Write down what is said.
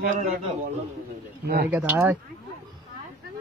গাদাই।